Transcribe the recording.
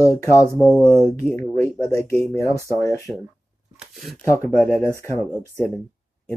Cosmo getting raped by that gay man. I'm sorry, I shouldn't talk about that. That's kind of upsetting.